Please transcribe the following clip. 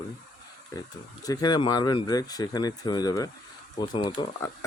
এই তো যেখানে মারবেন ব্রেক সেখানেই থেমে যাবে প্রথমত। আর